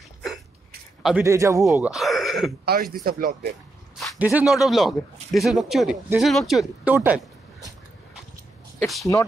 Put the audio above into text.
अभी देजा वो होगा। How is this a vlog then? This is not a vlog. This is बकचोदी. This is बकचोदी. Total. It's not.